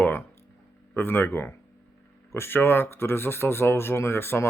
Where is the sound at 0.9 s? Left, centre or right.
Left.